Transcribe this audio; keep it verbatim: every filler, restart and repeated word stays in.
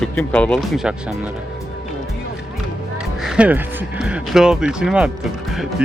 Çok kalabalıkmış akşamları. Evet. Ne oldu? İçini mi attın?